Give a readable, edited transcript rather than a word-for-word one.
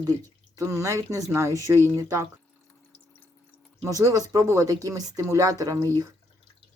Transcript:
То навіть не знаю, що їй не так. Можливо, спробувати якимись стимуляторами їх.